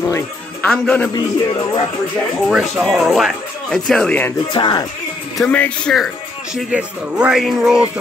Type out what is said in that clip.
I'm going to be here to represent Marissa Horowitz until the end of time. To make sure she gets the writing rules to